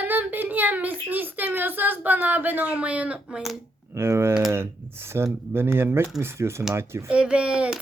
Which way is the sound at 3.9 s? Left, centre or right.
Right.